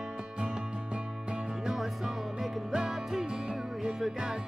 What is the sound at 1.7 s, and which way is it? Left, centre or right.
Music, centre.